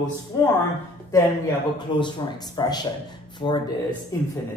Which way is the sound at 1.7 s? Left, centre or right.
Centre.